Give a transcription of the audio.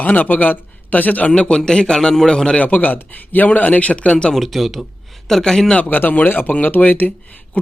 वाहन अपघात तसेच अन्य कोणत्याही कारणांमुळे होणारे अपघात यामुळे अनेक शेतकऱ्यांचा मृत्यू होतो, तर काहींना अपघातामुळे अपंगत्व येते.